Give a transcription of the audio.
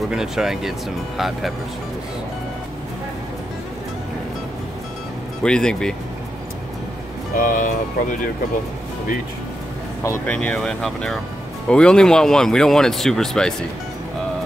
We're going to try and get some hot peppers for this. What do you think, B? Probably do a couple of each. Jalapeno and habanero. Well, we only want one. We don't want it super spicy.